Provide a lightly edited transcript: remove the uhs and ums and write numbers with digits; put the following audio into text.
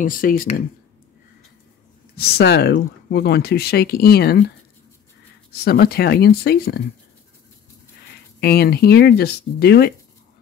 Seasoning. So we're going to shake in some Italian seasoning. And here, just do it.